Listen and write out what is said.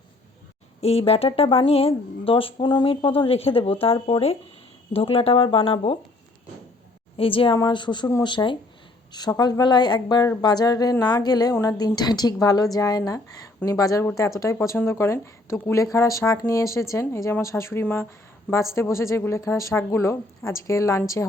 এই ব্যাটারটা বানিয়ে 10-15 মিনিট মতন রেখে দেবো, তারপরে ধোকলাটা আবার বানাবো। এই যে আমার শ্বশুরমশাই সকালবেলায় একবার বাজারে না গেলে ওনার দিনটা ঠিক ভালো যায় না, উনি বাজার করতে এতটাই পছন্দ করেন। তো কুলেখাড়া শাক নিয়ে এসেছেন। এই যে আমার শাশুড়ি মা বাছতে বসেছে কুলেখাড়া শাকগুলো, আজকে লাঞ্চে।